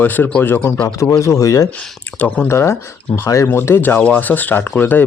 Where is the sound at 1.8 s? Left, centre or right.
Centre.